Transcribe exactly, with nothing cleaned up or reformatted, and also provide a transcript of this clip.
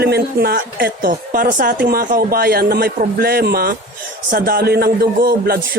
Na ito para sa ating mga kaubayan na may problema sa daloy ng dugo, blood.